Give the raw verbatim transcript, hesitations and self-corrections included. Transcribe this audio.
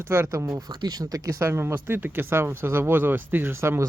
четвертому фактично такі самі мости, таке саме все завозилось з тих же самих.